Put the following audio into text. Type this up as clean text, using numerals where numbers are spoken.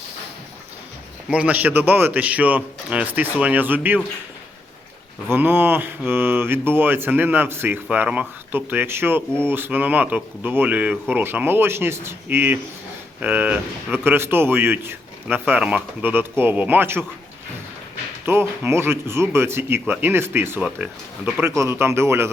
Можна ще додати, що стисування зубів, воно відбувається не на всіх фермах. Тобто, якщо у свиноматок доволі хороша молочність і використовують на фермах додатково мачух, то можуть зуби ці ікла і не стисувати. До прикладу, там, де Оля